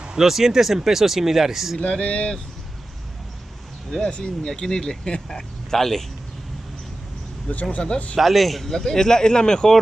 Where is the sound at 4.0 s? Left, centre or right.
Left.